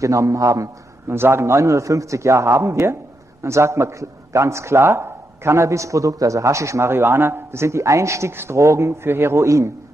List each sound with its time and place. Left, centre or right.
0.0 s a man's voice: right
1.0 s a man's voice: right